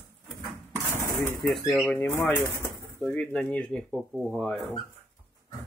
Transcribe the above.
Видите, если я вынимаю, то видно нижних попугаев.